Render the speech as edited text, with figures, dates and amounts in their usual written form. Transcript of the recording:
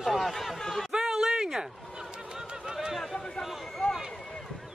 Vem a linha!